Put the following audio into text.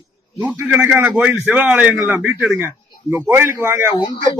நூற்றுக்கணக்கான கோயில் சிவ ஆலயங்கள்லாம் மீட்டெடுங்க. உங்க கோயிலுக்கு வாங்க. உங்க.